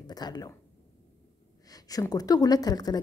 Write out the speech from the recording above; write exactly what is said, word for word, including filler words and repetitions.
በታለው። ሽንኩርቱ ሁለት ተለቅ ተለቅ።